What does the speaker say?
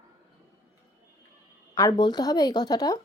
আর বলতে হবে এই কথাটা?